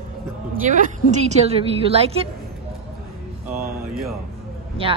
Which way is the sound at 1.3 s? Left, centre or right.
Centre.